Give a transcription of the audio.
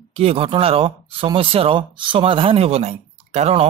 କି ଏ ଘଟଣାର ସମସ୍ୟାର ସମାଧାନ ହେବ ନାହିଁ, କାରଣ।